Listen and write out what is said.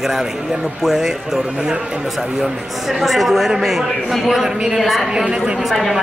Grave. Ella no puede dormir en los aviones. No se duerme. No puedo dormir en los aviones ni en los camiones.